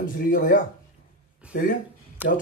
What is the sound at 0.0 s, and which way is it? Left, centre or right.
Speech, left.